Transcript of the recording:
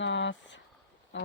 Нас.